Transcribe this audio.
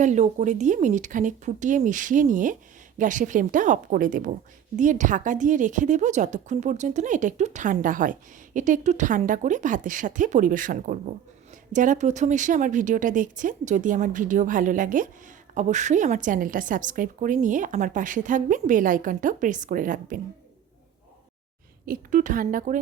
লো করে দিয়ে মিনিট খানেক ফুটিয়ে মিশিয়ে নিয়ে গ্যাসের ফ্লেমটা অফ করে দেব। দিয়ে ঢাকা দিয়ে রেখে দেব যতক্ষণ পর্যন্ত না এটা একটু ঠান্ডা হয়। এটা একটু ঠান্ডা করে ভাতের সাথে পরিবেশন করব। যারা প্রথম এসে আমার ভিডিওটা দেখছেন, যদি আমার ভিডিও ভালো লাগে অবশ্যই আমার চ্যানেলটা সাবস্ক্রাইব করে নিয়ে আমার পাশে থাকবেন, বেল আইকনটাও প্রেস করে রাখবেন। একটু ঠান্ডা করে।